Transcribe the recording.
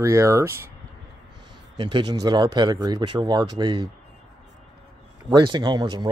Errors in pigeons that are pedigreed, which are largely racing homers and